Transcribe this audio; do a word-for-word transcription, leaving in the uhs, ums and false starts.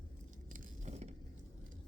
(no speech)